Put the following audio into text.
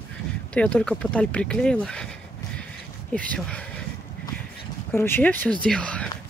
То я только поталь приклеила. И все. Короче, я все сделала.